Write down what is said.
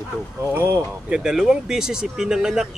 Oo. Kaya dalawang beses ipinanganak.